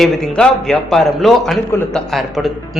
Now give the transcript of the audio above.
అదేవిధంగా వ్యాపారంలో అనుకూలత ఏర్పడుతుంది.